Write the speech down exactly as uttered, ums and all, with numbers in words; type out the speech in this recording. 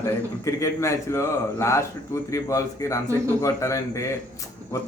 ఇప్పుడు cricket match లో last two three balls కి రన్స్ ఎక్కువ కొట్టాలంటే.